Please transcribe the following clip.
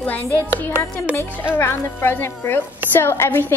Blended, so you have to mix around the frozen fruit so everything